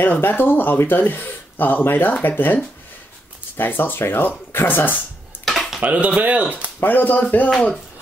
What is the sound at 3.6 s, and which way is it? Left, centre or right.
Speech, left.